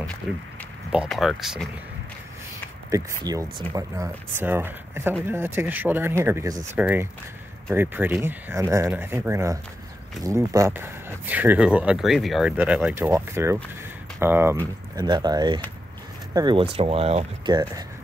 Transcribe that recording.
Ballparks and big fields and whatnot. So I thought we'd take a stroll down here because it's very, very pretty. And then I think we're gonna loop up through a graveyard that I like to walk through, and that I every once in a while get